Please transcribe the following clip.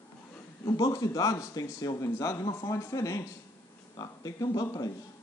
O banco de dados tem que ser organizado de uma forma diferente. Tá? Tem que ter um banco para isso.